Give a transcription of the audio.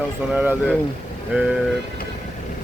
Sonra herhalde.